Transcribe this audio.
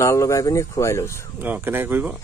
নাল লগাই পিনি খুৱাই লৈছোঁ। কেনেকৈ কৰিব?